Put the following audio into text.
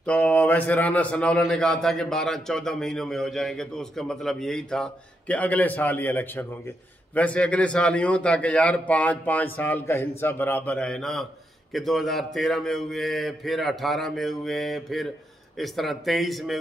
तो वैसे राना सनाउल्लाह ने कहा था कि 12-14 महीनों में हो जाएंगे, तो उसका मतलब यही था कि अगले साल ही इलेक्शन होंगे। वैसे अगले साल ही हो ताकि यार 5-5 साल का हिस्सा बराबर है ना, कि 2013 में हुए, फिर 18 में हुए, फिर इस तरह 23 में।